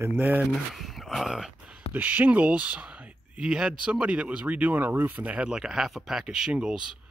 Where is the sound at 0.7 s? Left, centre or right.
Centre.